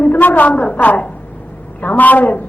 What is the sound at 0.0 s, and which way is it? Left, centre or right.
A woman's voice, left.